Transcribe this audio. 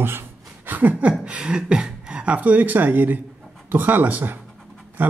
Αυτό δεν έχει ξαναγίνει. Το χάλασα.